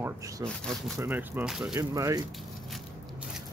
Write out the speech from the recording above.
March, so I was going to say next month, but in May.